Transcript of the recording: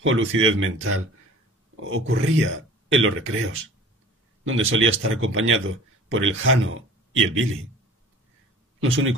O lucidez mental ocurría en los recreos, donde solía estar acompañado por el Jano y el Billy, los únicos.